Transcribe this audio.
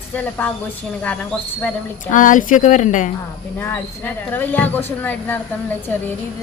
ചിലപ്പോ ആഘോഷിക്കണം, കാരണം കുറച്ച് പേരെ വിളിക്കാം. ആൽഫിയൊക്കെ വരണ്ടേ? പിന്നെ ആൽഫിന് അത്ര വലിയ ആഘോഷമൊന്നും ആയിട്ട് നടത്തണില്ല, ചെറിയ രീതിയിൽ.